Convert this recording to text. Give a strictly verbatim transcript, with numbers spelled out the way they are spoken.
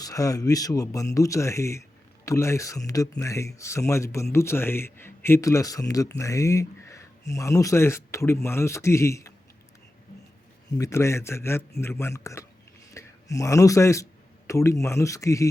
हा विश्वबंधूच आहे, तुला हे समजत नाही. समाज बंधूच आहे, हे तुला समजत नाही. माणूस आहेस, थोडी माणुसकीही मित्रा या जगात निर्माण कर. माणूस आहेस, थोडी माणुसकीही.